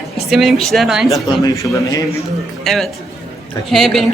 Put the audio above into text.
İstemediğim kişiler aynı. Bir dakika lan benim şubem H mi? Evet. H benim.